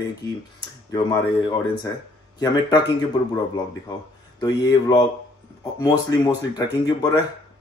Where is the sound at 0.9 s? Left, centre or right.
Centre.